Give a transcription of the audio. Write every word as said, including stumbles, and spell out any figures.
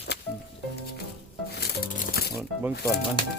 เบื้องต้นมัน